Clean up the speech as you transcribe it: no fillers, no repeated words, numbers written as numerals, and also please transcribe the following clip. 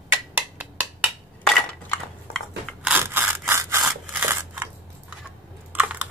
(no speech)